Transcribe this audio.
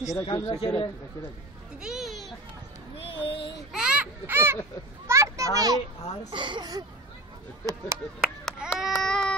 Πάρτε με!